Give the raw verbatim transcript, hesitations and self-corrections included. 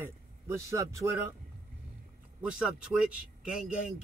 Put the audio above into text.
What's up, Twitter? What's up, Twitch? Gang, gang,